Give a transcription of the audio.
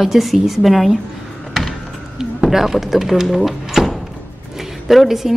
Aja sih sebenarnya. Udah aku tutup dulu. Terus di sini.